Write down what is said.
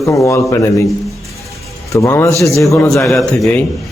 ওয়াল panelling. তো বাংলাদেশের যে কোনো জায়গা থেকেই।